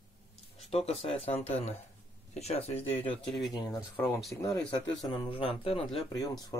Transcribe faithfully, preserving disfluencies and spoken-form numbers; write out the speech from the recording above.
Что касается антенны. Сейчас везде идет телевидение на цифровом сигнале и, соответственно, нужна антенна для приема цифрового.